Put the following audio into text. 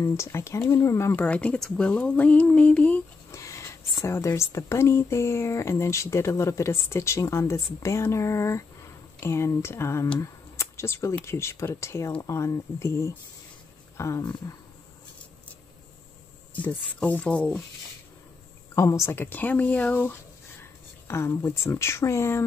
I can't even remember. I think it's Willow Lane, maybe. So there's the bunny there, and then she did a little bit of stitching on this banner, and just really cute. She put a tail on the this oval, almost like a cameo, with some trim.